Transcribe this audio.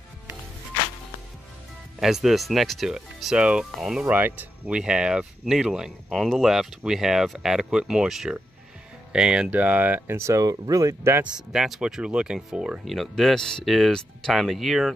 as this next to it. So on the right, we have needling. On the left, we have adequate moisture. And so really that's what you're looking for. You know, this is time of year.